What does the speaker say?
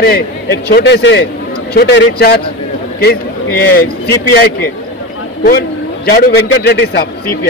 एक छोटे से छोटे रिचार्ज के सीपीआई के कौन जाडू वेंकट रेड्डी साहब सीपीआई।